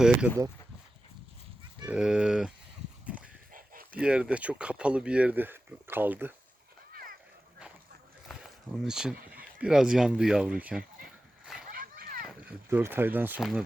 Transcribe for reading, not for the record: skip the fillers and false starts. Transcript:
Aya kadar bir yerde, çok kapalı bir yerde kaldı. Onun için biraz yandı yavruyken. 4 aydan sonra.